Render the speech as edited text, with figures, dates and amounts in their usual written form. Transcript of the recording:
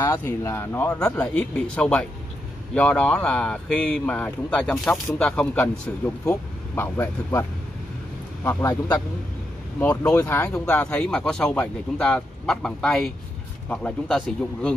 Thì là nó rất là ít bị sâu bệnh. Do đó là khi mà chúng ta chăm sóc, chúng ta không cần sử dụng thuốc bảo vệ thực vật, hoặc là chúng ta cũng một đôi tháng chúng ta thấy mà có sâu bệnh thì chúng ta bắt bằng tay, hoặc là chúng ta sử dụng gừng.